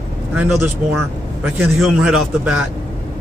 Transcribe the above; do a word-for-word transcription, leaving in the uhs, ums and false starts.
And I know there's more, but I can't think of them right off the bat.